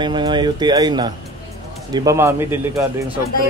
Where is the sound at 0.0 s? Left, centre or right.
Centre.